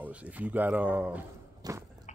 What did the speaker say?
If you got